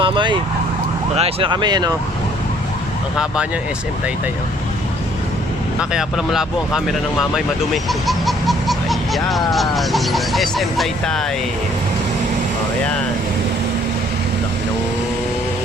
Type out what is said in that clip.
Mamay, nakayos na kami, ano. Ang haba niyang SM Taytay, oh. Ah, kaya pala malabo ang camera ng mamay, madumi. Ayan, SM Taytay. Oh, ayan. Laki ng